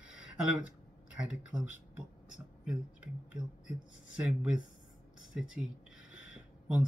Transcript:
I know it's kind of close, but it's not really Springfield. It's the same with City.